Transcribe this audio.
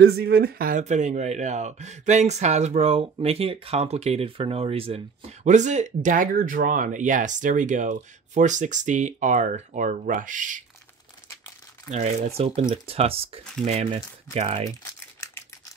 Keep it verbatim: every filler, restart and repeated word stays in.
Is even happening right now? Thanks, Hasbro, making it complicated for no reason. What is it? Dagger Drawn. Yes, there we go. four sixty R or Rush. All right, let's open the Tusk Mammoth guy.